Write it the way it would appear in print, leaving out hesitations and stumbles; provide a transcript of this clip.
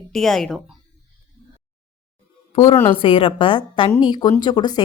கெட்டியாயிடும். பூரணம் செய்கிறப்ப தண்ணி கொஞ்சம் கூட.